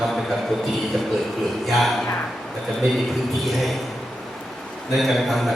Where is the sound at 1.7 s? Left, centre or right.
Centre.